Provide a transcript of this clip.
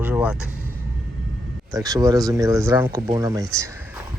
Вживати. Так що ви розуміли, зранку був на мийці.